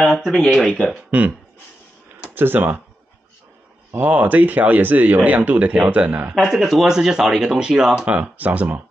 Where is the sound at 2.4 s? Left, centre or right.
Right.